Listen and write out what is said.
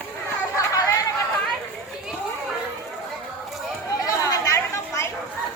ไม่ต้องไป